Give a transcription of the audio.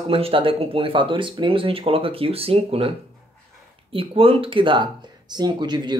Como a gente está decompondo em fatores primos, a gente coloca aqui o 5, né? E quanto que dá 5 dividido